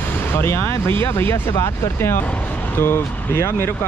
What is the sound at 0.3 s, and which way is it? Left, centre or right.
Speech, left.